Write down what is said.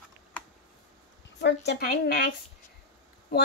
For the Pimax.